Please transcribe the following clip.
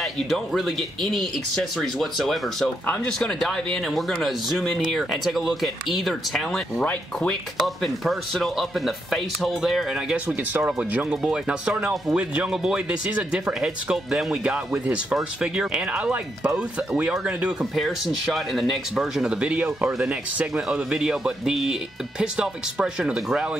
You don't really get any accessories whatsoever. So I'm just going to dive in and we're going to zoom in here and take a look at either talent right quick, up and personal, up in the face hole there. And I guess we can start off with Jungle Boy. Now, starting off with Jungle Boy, this is a different head sculpt than we got with his first figure, and I like both. We are going to do a comparison shot in the next version of the video, or the next segment of the video, but the pissed off expression or the growling